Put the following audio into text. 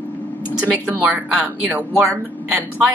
to make them more, you know, warm and pliable.